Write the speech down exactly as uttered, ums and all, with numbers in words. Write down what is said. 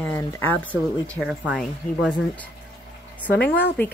And absolutely terrifying. He wasn't swimming well because